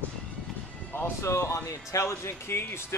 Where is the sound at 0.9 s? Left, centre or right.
Left.